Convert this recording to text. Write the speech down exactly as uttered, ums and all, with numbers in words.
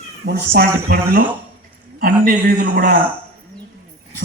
Municipality పరిధిలో అన్ని వీధులు కూడా.